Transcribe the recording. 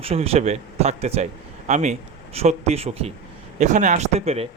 হিসেবে থাকতে চাই। আমি সত্যি সুখী এখানে আসতে পেরে।